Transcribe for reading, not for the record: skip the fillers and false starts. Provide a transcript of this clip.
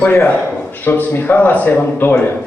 Порядку, щоб сміхалася вам доля.